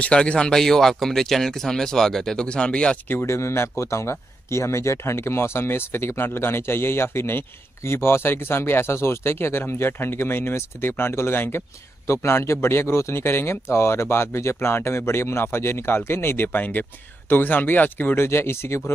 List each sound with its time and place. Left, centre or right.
0.0 s speech: centre
3.1 s speech: left